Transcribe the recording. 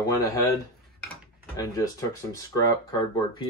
I went ahead and just took some scrap cardboard pieces.